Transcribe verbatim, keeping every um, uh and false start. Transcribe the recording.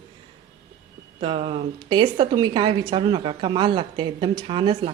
तर टेस्ट तर तुम्ही काय विचारू नका, कमाल लागते, एकदम छानच लागते.